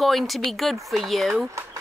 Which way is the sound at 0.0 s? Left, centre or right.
Centre.